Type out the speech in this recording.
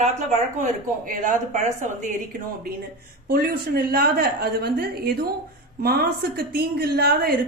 வழக்கம் இருக்கும், ஏதாவது பழசை வந்து எரிக்கணும் அப்படின்னு. பொல்யூஷன் இல்லாத, அது வந்து எதுவும் மாசுக்கு தீங்கு இல்லாத.